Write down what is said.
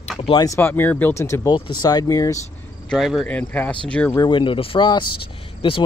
A blind spot mirror built into both the side mirrors, driver and passenger, rear window defrost. This one